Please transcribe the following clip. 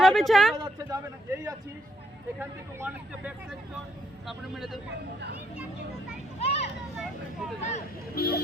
পেছা। যাচ্ছে, যাবে না, এই আছিস, এখান থেকে one step back side কর, তারপরে মেরে দে।